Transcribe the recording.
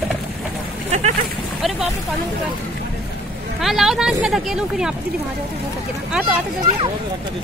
अरे बाप रे पानी। हाँ लाओ धान, मैं धकेलूँ फिर यहाँ पर दीदी वहाँ जाओ तो धकेलना। आ तो जल्दी।